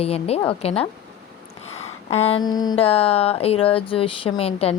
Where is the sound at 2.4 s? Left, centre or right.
Centre.